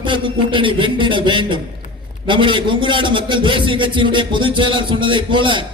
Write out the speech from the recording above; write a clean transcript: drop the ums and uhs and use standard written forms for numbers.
முற்போக்கு கூட்டணி வென்றிட வேண்டும். நம்முடைய கொங்குநாடு மக்கள் தேசிய கட்சியினுடைய பொதுச் செயலர் சொன்னதை போல